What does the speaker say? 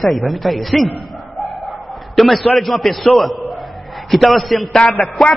Aí, vai me aí, assim. Tem uma história de uma pessoa que estava sentada 4